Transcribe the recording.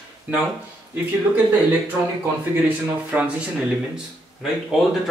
Now, if you look at the electronic configuration of transition elements, right, all the